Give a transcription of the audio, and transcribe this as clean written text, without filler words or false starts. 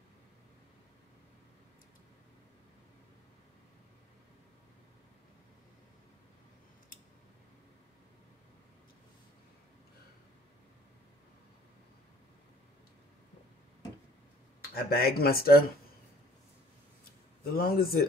I bagged my stuff. The longest it